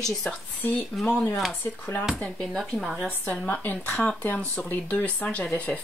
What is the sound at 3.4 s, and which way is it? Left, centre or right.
Speech, left.